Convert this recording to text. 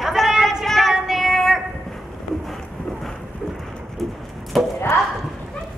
Coming at you down there. Sit up.